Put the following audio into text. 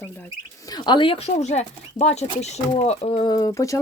Але якщо вже бачите, що почала.